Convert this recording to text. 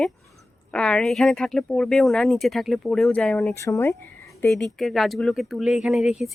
আর এখানে থাকলে পড়বেও না, নিচে থাকলে পড়েও যায় অনেক সময়। তো এই দিকের গাছগুলোকে তুলে এখানে রেখেছি।